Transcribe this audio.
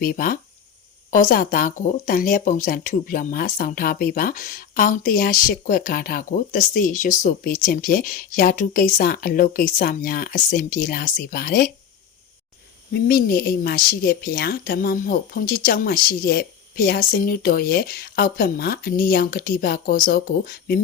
ပေးပါ။ဩဇာသားကိုတန်လျက်ပုံစံထုပြီးတော့မှဆောင်ထားပေးပါ။အောင်108ကွက်ဂါထာကိုတစိရွတ်ဆိုပေးခြင်းဖြင့်ရာထူးကိစ္စအလုပ်ကိစ္စများအစဉ်ပြေလာစေပါတယ်။မိမိနေအိမ်မှာရှိတဲ့ဖျားဒါမှမဟုတ်ဘုန်းကြီးကျောင်းမှာရှိတဲ့ဖျားစင်းနုတော်ရဲ့အောက်ဘက်မှာအနီရောင်ကတိပါကောစောကိုမိ